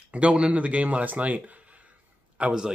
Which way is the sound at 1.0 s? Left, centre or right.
Right.